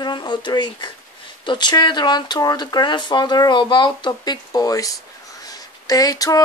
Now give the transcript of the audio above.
A drink. The children told grandfather about the big boys. They told.